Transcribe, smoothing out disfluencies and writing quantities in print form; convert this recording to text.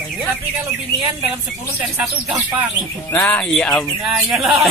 Tapi kalau binian dalam 10 cari satu gampang. Nah, iya am. Nah, iya lo.